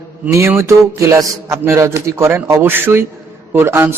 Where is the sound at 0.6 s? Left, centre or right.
Right.